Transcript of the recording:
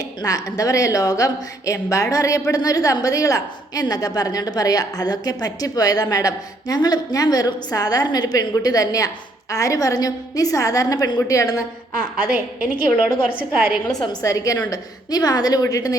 എന്താ പറയുക, ലോകം എമ്പാടും അറിയപ്പെടുന്ന ഒരു ദമ്പതികളാ എന്നൊക്കെ പറഞ്ഞുകൊണ്ട് പറയുക. അതൊക്കെ പറ്റിപ്പോയതാ മാഡം, ഞാൻ വെറും സാധാരണ ഒരു പെൺകുട്ടി തന്നെയാണ്. ആര് പറഞ്ഞു നീ സാധാരണ പെൺകുട്ടിയാണെന്ന്? ആ അതെ, എനിക്ക് ഇവളോട് കുറച്ച് കാര്യങ്ങൾ സംസാരിക്കാനുണ്ട്. നീ വാതിൽ പൂട്ടിയിട്ട്.